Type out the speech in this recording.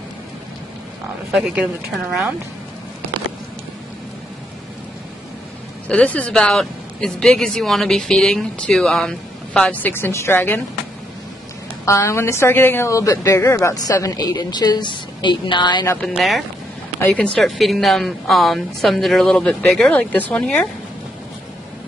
If I could get him to turn around. So this is about as big as you want to be feeding to 5-6 inch dragon. When they start getting a little bit bigger, about 7-8 inches, 8, 9 up in there, you can start feeding them some that are a little bit bigger, like this one here.